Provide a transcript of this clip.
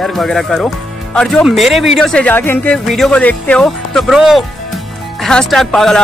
वगैरह करो। और जो मेरे वीडियो से जाके इनके वीडियो को देखते हो तो ब्रो हैशटैग पागल।